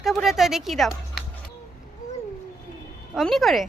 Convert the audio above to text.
ফুটাতে হয় দেখিয়ে দাও। অমনি করে।